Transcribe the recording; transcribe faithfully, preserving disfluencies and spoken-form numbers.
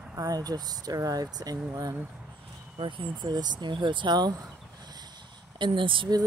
I just arrived to England working for this new hotel in this really